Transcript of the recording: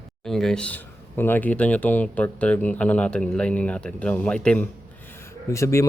Ayun guys, kung nakikita nyo tong torque drive ano natin, lining natin, maitim. Ibig sabihin.